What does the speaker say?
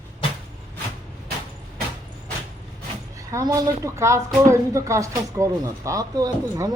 সামান্য একটু কাজ করো, এমনি তো কাজ টাজ করো না, তা তো এত ঝামেলা।